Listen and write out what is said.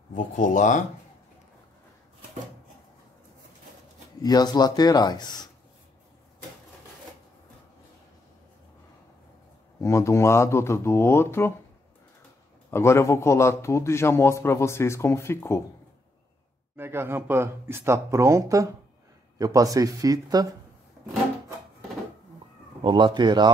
Vou colar. E as laterais. Uma de um lado, outra do outro. Agora eu vou colar tudo e já mostro para vocês como ficou. A mega rampa está pronta. Eu passei fita, o lateral.